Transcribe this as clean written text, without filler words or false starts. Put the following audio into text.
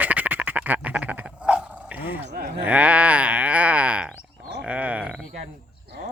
มีการ